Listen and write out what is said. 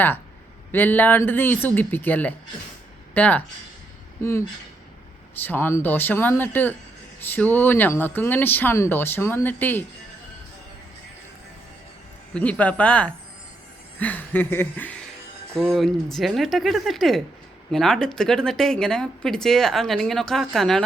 വല്ലാണ്ട് നീ സുഖിപ്പിക്കല്ലേ ട്ടാ. സന്തോഷം വന്നിട്ട് ഷോ, ഞങ്ങൾക്കിങ്ങനെ സന്തോഷം വന്നിട്ടേ. കുഞ്ഞിപ്പാപ്പാ കൊഞ്ചനിട്ട കിടന്നിട്ട് ഇങ്ങനെ അടുത്ത് കിടന്നിട്ടേ ഇങ്ങനെ പിടിച്ച് അങ്ങനെ ഇങ്ങനെ കാക്കാനാണ്.